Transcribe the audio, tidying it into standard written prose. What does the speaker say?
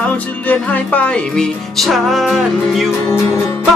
วจะเลือนหายไปมีฉันอยู่